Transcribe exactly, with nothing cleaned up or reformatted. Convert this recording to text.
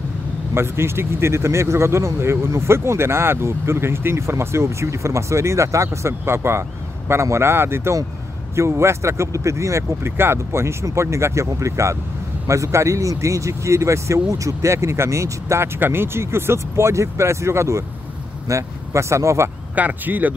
Mas o que a gente tem que entender também é que o jogador não, não foi condenado, pelo que a gente tem de informação, eu obtive de informação, ele ainda está com, essa, com, a, com a namorada, então que o extra-campo do Pedrinho é complicado, pô, a gente não pode negar que é complicado. Mas o Carille entende que ele vai ser útil tecnicamente, taticamente, e que o Santos pode recuperar esse jogador, né? Com essa nova cartilha do